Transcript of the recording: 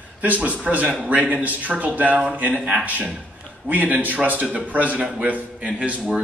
This was President Reagan's trickle-down in action. We had entrusted the president with, in his words,